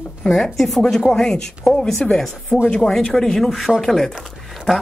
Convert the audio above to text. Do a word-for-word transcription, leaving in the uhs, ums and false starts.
né, e fuga de corrente, ou vice-versa, fuga de corrente que origina um choque elétrico. Tá?